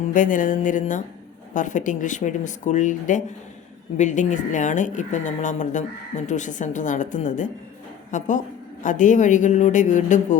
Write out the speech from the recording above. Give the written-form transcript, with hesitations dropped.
മുമ്പേ നിലനിന്നിരുന്ന perfect English medium സ്കൂളിന്റെ ബിൽഡിങ്ങിലാണ് ഇപ്പം നമ്മൾ അമൃതം ട്യൂഷൻ സെൻറ്റർ നടത്തുന്നത്. അപ്പോൾ അതേ വഴികളിലൂടെ വീണ്ടും.